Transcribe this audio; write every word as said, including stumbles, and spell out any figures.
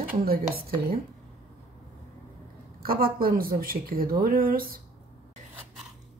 Bunu da göstereyim. Kabaklarımızı da bu şekilde doğruyoruz.